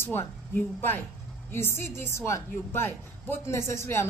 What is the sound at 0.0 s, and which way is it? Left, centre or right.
A woman's voice, left.